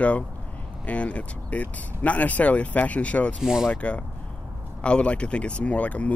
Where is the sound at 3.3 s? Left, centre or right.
Centre.